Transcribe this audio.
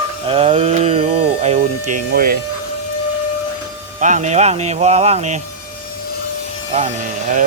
เออ โอ้ ไออุ่นเก่งเว้ย วางนี่ วางนี่ พ่อ วางนี่ วางนี่ เอ